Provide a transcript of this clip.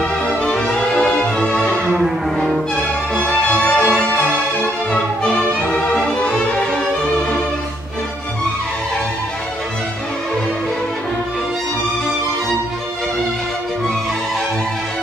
(no speech)